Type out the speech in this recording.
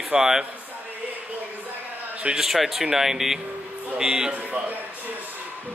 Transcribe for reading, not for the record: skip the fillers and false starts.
5. So he just tried 290. He.